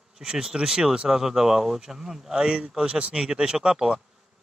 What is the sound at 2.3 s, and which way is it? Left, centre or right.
Speech, centre.